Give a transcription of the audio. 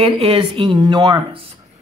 It is enormous.